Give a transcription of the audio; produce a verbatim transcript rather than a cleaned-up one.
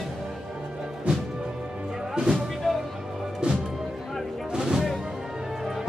Izquierda adelante un poquito. Vale, izquierda adelante.